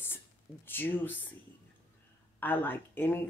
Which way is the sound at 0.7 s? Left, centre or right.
Left.